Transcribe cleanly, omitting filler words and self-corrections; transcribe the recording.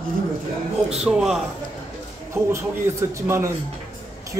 옥소와 폭우 속에 있었지만은.